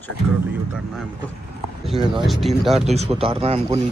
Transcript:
Check करो तो ये उतारना है हमको। देखिए गाइस 3 टायर तो इसको उतारना है हमको।